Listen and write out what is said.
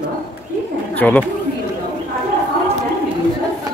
চলো।